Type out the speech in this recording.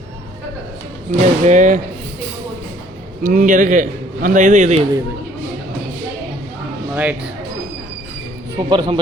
இங்கே இருக்குது, இங்கே இருக்குது. அந்த இது இது இது இது ரைட். சூப்பர்.